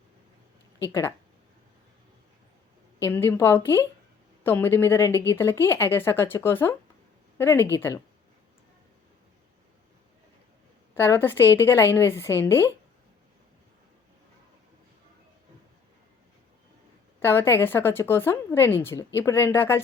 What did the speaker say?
ఇక్కడ 8.25కి 9 మీద 2 గీతలకి ఎగస్ట్రా ఖర్చు కోసం 2 గీతలు. తర్వాత స్ట్రైట్గా లైన్ వేసేసేయండి. తర్వాత ఎగస్ట్రా ఖర్చు కోసం 2 ఇంచులు. ఇప్పుడు రెండు రకాల.